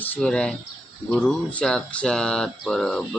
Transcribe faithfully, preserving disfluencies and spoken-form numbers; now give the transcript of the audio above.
ઈશ્વરાય ગુરુ સાક્ષાત પર.